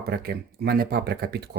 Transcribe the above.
Паприки. У мене паприка.